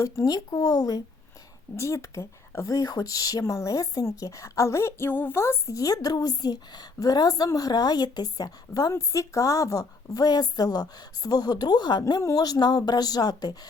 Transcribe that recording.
Ніколи. Дітки, ви хоч ще малесенькі, але і у вас є друзі. Ви разом граєтеся, вам цікаво, весело. Свого друга не можна ображати.